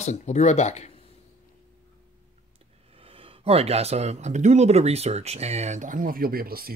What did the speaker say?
We'll be right back. All right, guys, so I've been doing a little bit of research, and I don't know if you'll be able to see